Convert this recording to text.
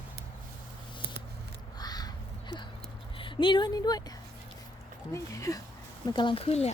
นี่ด้วย นี่ด้วย นี่ มันกำลังขึ้นเลย